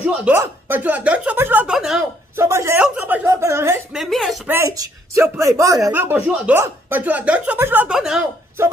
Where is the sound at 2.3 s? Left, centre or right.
Right.